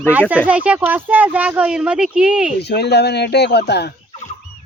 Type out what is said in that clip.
দেখেছে? আচ্ছা এসে কষে জাগো, এর মধ্যে কি? চলে যাবেন, এটাই কথা।